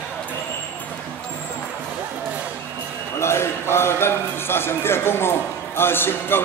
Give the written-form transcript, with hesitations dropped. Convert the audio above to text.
来，啊，咱三上底讲哦，啊，先到。